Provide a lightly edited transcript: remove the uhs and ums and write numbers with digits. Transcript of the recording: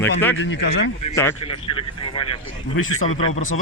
Pan był dziennikarzem? Tak. W wyjściu ustawy prawo prasowe?